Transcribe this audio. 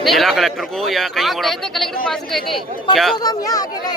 जिला कलेक्टर को या कहीं और? गए थे, कलेक्टर पास गए थे। क्या? हम यहाँ आके गए।